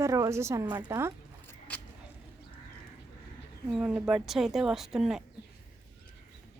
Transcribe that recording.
Roses అనమాట. Buds అయితే వస్తున్నాయి.